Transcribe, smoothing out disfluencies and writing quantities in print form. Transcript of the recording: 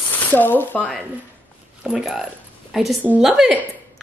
So fun. Oh my God. I just love it.